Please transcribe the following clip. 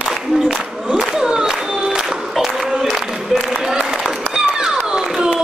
No. Oh, well,